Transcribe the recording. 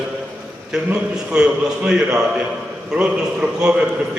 Тернопільської обласної ради про дострокове припинення.